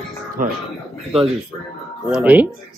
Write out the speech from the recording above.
はい。大丈夫ですよ。追わない。え？